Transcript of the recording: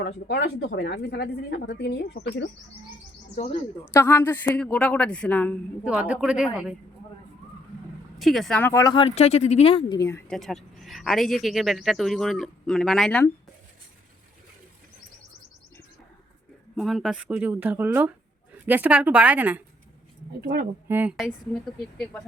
করলা সিদ্ধ হবে না, একদিন ফেলা দিয়েছিলি না মাথা থেকে নিয়ে, শক্ত ছিল, সিদ্ধ হবে না, দিতে পারবো। তখন আমি তো সেদিনকে গোটা গোটা দিছিলাম, তুই অর্ধেক করে দিয়ে হবে। ঠিক আছে, আমার করলা খাওয়ার ইচ্ছা হয়েছে, তুই দিবি না? দিবি না, যা ছাড়। আর এই যে কেকের ব্যাটারটা তৈরি করে মানে বানাইলাম, মহান কাজ করে উদ্ধার করলো। গ্যাসটাকে আর একটু বাড়ায় দে না। একটু বাড়াবো। হ্যাঁ, রুমে তো কেক টেক।